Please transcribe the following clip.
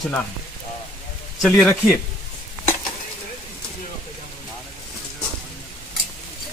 है। चलिए रखिए।